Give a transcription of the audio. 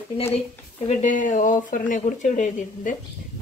പിന്നെ അത് ഇവരുടെ ഓഫറിനെ കുറിച്ച് ഇവിടെ എഴുതിയിട്ടുണ്ട്.